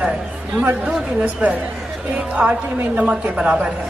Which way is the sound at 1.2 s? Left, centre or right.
Right.